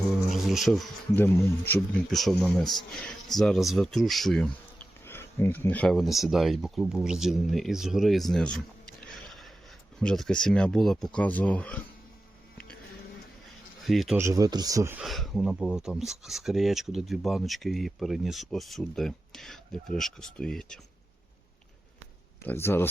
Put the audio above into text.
Розрушив димом, щоб він пішов на низ. Зараз витрушую. Нехай вони сідають, бо клуб був розділений і згори, і знизу. Вже така сім'я була, показував. Її теж витрусив. Вона була там з краєчку, де дві баночки, її переніс ось сюди, де кришка стоїть. Так, зараз.